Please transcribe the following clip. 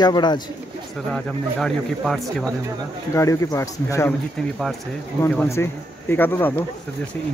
क्या पढ़ा आज? सर आज हमने गाड़ियों के पार्ट्स के बारे में पढ़ा। गाड़ियों के पार्ट्स में गाड़ियों में जितने भी पार्ट्स हैं कौन कौन से, एक आधा बता दो। सर जैसे।